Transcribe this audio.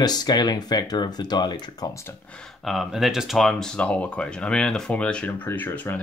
A scaling factor of the dielectric constant. And that just times the whole equation. I mean, in the formula sheet, I'm pretty sure it's around.